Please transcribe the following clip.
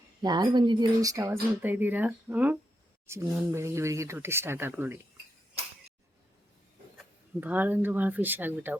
ಯಾರು ಬಂದಿದ್ದೀರಾ? ಇಷ್ಟು ಆವಾಜ್ ಮಾಡ್ತಾ ಇದ್ದೀರಾ? ಹ್ಞೂ, ಚಿನ್ನೊಂದು ಬೆಳಿಗ್ಗೆ ಬೆಳಿಗ್ಗೆ ಡ್ಯೂಟಿ ಸ್ಟಾರ್ಟ್ ಆಯ್ತು ನೋಡಿ. ಭಾಳ ಅಂದ್ರೆ ಭಾಳ ಫಿಶ್ ಆಗಿಬಿಟ್ಟಾವು.